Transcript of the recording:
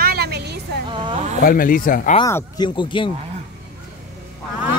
Ah, la Melissa. ¿Cuál Melissa? Ah, ¿quién con quién?